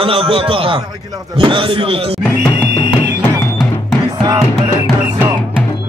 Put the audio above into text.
N'en veut pas. Merci beaucoup.